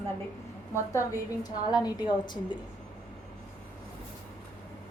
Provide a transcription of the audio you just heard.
మొత్తం వీవింగ్ చాలా నీట్గా వచ్చింది.